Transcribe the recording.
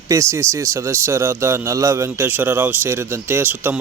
KPCC ಸದಸ್ಯರಾದ ನಲ್ಲಾ ವೆಂಕಟೇಶ್ವರರಾವ್ ಸೇರಿದಂತೆ ಸುತ್ತಮುತ್ತ.